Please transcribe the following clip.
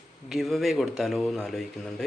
Give away കൊടുത്താലോ എന്ന് ആലോചിക്കുന്നുണ്ട്.